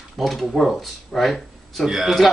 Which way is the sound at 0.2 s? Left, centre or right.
Centre.